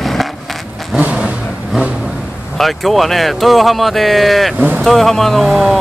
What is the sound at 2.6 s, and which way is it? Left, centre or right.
Speech, centre.